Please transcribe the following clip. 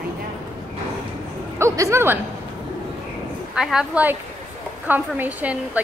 Oh, there's another one. I have like confirmation, like